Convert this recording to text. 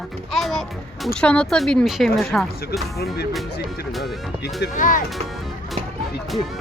Evet. Uçan ata binmiş Emirhan. Sıkı tutunun, birbirinizi iktirin hadi. İktir. İktir.